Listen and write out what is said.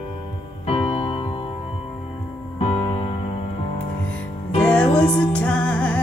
There was a time.